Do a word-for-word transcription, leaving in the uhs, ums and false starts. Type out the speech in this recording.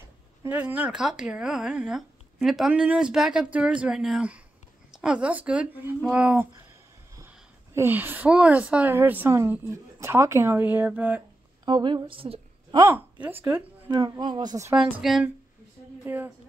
And there's another cop here. Oh, I don't know. Yep, I'm the newest backup there is right now. Oh, that's good. Well, before I thought I heard someone talking over here, but oh, we were. Oh, that's good. What was his friends again? Yeah.